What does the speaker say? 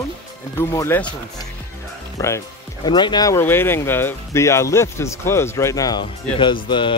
And do more lessons. Right. And right now we're waiting. The lift is closed right now because the